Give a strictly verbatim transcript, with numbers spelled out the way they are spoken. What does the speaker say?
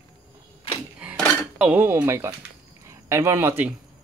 Oh my god. And one more thing.